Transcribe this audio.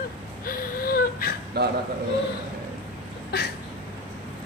Đó, đó, đó.